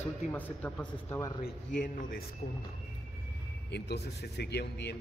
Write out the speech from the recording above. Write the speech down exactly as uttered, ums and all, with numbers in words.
Últimas etapas estaba relleno de escombro. Entonces se seguía hundiendo.